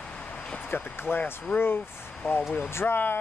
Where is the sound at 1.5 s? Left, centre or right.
Left.